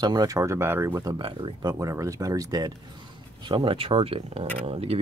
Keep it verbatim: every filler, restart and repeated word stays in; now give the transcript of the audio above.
I'm gonna charge a battery with a battery, but whatever, this battery's dead. So I'm gonna charge it uh, to give you